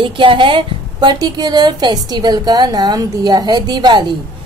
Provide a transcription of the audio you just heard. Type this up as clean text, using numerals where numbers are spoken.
ये क्या है? पर्टिकुलर फेस्टिवल का नाम दिया है दिवाली।